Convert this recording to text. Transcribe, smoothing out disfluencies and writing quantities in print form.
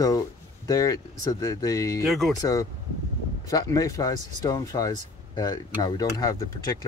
So they're good. So flattened mayflies, stoneflies. Now we don't have the particular.